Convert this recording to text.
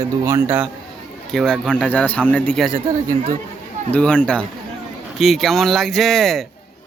2 ঘন্টা, কেউ 1 ঘন্টা, যারা সামনের দিকে আছে তারা কিন্তু 2 ঘন্টা। কি কেমন লাগছে?